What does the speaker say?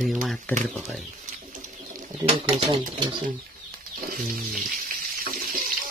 Wader pokoknya. Aduh, gosong, gosong.